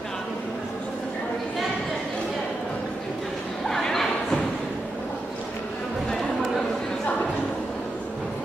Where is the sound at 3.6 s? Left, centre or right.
Centre.